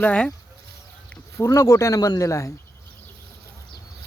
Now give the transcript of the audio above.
आहे, पूर्ण गोट्याने बनलेला आहे.